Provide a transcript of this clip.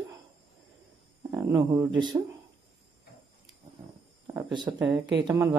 নহৰু দিছোঁ। তাৰপিছতে কেইটামান।